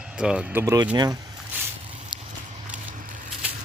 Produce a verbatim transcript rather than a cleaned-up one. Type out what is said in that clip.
Так, доброго дня.